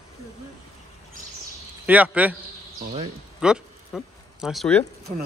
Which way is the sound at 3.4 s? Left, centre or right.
Centre.